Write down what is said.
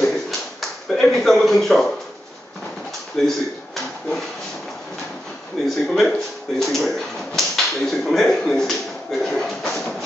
But everything's done with control. There you see. There you see from here. There you see from here. There you see from here. There you see. There you see.